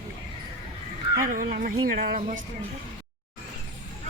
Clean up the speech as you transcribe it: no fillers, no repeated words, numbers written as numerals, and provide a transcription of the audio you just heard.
હારું, ઓલામાં હિંગડાવાળા મસ્ત.